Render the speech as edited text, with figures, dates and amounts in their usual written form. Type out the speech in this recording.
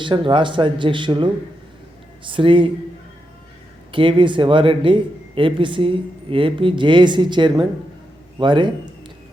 రాష్ట్ర అధ్యక్షులు Shri KV Sivareddy, AP JAC chairman వారే.